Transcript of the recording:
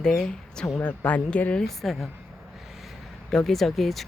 네, 정말 만개를 했어요. 여기저기.